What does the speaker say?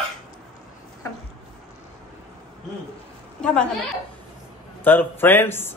थांबा थांबा. तर फ्रेंड्स.